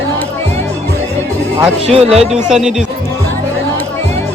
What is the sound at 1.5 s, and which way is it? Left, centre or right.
Speech, right.